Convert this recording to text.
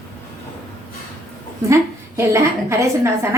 ಎಲ್ಲ ಹರೇ ಶ್ರೀನಿವಾಸನ.